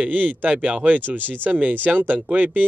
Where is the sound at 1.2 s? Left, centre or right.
Right.